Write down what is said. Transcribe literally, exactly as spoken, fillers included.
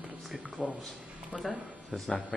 But it's getting close. What's that? It's not quite.